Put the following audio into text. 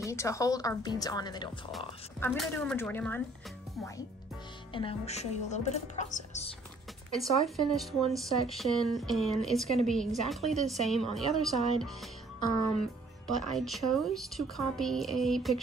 To hold our beads on and they don't fall off. I'm gonna do a majority of mine white, and I will show you a little bit of the process. And so I finished one section, and it's gonna be exactly the same on the other side, but I chose to copy a picture.